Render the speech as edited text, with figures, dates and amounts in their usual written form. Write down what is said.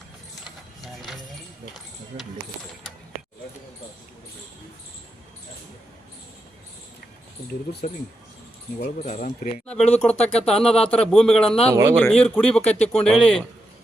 ದೂರ ದೂರ ಸರಿ, ನೀವು ಒಳಗೆ ಬರ್ರಿ, ಆರಾಮ್ ಫ್ರೀ. ಬೆಳೆದು ಕೊಡ್ತಕ್ಕಂಥ ಅನ್ನದಾತರ ಭೂಮಿಗಳನ್ನ ನುಂಗಿ ನೀರು ಕುಡಿಬೇಕತ್ತಿಕೊಂಡು ಹೇಳಿ.